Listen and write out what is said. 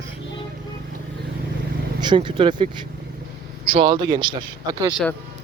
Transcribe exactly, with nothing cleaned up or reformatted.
Çünkü trafik çoğaldı gençler. Arkadaşlar.